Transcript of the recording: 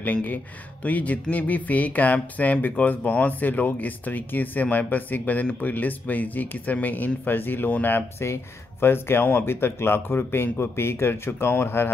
लेंगे। तो ये जितनी भी फेक ऐप्स हैं, because बहुत से लोग इस तरीके से हमारे पास एक बंदे ने पूरी लिस्ट भेजी कि सर मैं इन फर्जी लोन ऐप से फंस गया हूँ, अभी तक लाखों रुपए इनको पे कर चुका हूँ और हर